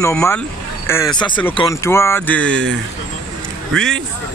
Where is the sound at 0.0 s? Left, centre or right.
Centre.